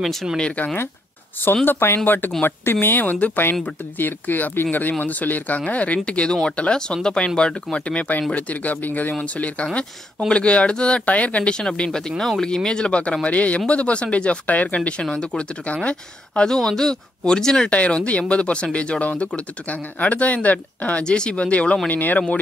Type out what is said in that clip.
Mention பண்ணியிருக்காங்க. சொந்த பயன்பாட்டுக்கு மட்டுமே வந்து பயன்படுத்தி இருக்கு அப்படிங்கிறதையும் வந்து சொல்லியிருக்காங்க. ரெண்ட்டுக்கு எதுவும் ஓட்டலை, சொந்த பயன்பாட்டுக்கு மட்டுமே பயன்படுத்தியிருக்கு அப்படிங்கிறதையும் வந்து சொல்லியிருக்காங்க. உங்களுக்கு அடுத்ததாக டயர் கண்டிஷன் அப்படின்னு பார்த்தீங்கன்னா உங்களுக்கு இமேஜில் பார்க்குற மாதிரியே 80% of tyre condition வந்து கொடுத்துட்ருக்காங்க. அதுவும் வந்து ஒரிஜினல் டயர் வந்து 80% வந்து கொடுத்துட்ருக்காங்க. அடுத்த இந்த ஜேசிபி வந்து எவ்வளோ மணி நேரம் ஓடி